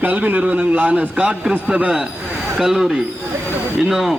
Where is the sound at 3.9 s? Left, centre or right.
Centre.